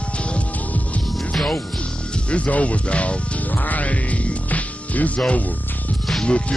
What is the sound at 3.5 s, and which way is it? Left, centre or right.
Music, left.